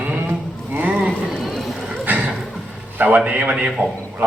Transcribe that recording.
แต่วันนี้ผมเรา